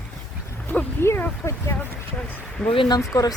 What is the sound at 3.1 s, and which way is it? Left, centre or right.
Speech, left.